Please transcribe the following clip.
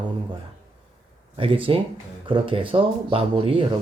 나오는 거야. 알겠지? 네. 그렇게 해서 마무리 여러분.